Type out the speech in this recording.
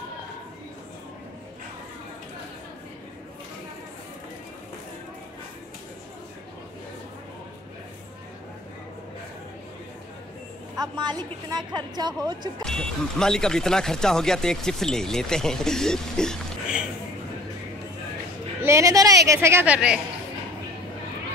अब मालिक इतना खर्चा हो चुका। मालिक अब इतना खर्चा हो गया तो एक चिप्स ले लेते हैं। लेने दो ना एक, ऐसा क्या कर रहे?